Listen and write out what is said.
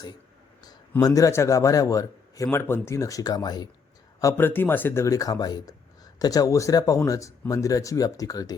मंदिराच्या गाभाऱ्यावर हेमाडपंथी नक्षीकाम आहे. अप्रतिम असे दगडी खांब आहेत. त्याच्या ओसऱ्या पाहूनच मंदिराची व्याप्ती कळते.